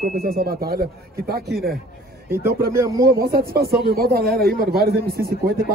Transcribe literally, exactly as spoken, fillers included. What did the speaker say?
Começou essa batalha, que tá aqui, né? Então, pra mim é uma maior satisfação, viu? Mó galera aí, mano, vários M C cinquenta e quatro.